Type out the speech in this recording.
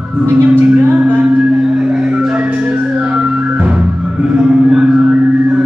Anh em chỉnh nữa, vâng, chỉnh lại.